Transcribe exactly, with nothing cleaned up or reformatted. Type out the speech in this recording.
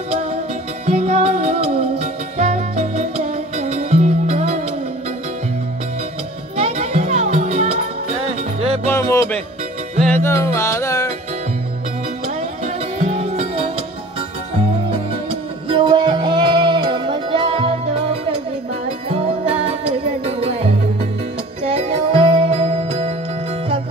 Keep on moving. There's no other. You were my job, no crazy, but no love is in the way. Take away.